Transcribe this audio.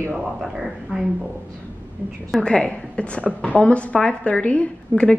A lot better. I'm bold. Interesting. Okay, it's almost 5:30. I'm gonna